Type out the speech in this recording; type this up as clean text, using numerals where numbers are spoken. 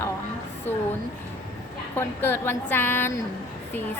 20 คนเกิดวันจันทร์สี